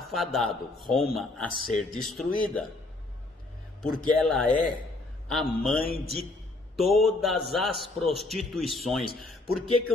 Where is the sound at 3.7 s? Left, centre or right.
Centre.